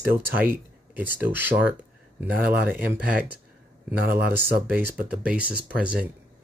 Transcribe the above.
Still tight, it's still sharp, not a lot of impact, not a lot of sub bass, but the bass is present.